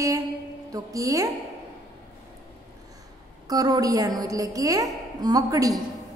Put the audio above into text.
તો કે કરોળિયાનું, એટલે કે મકડી.